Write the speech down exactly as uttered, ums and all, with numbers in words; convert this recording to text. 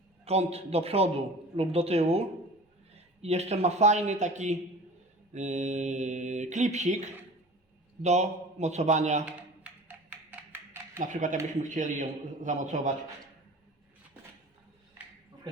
Kąt do przodu lub do tyłu. I jeszcze ma fajny taki yy, klipsik do mocowania. Na przykład jakbyśmy chcieli ją zamocować.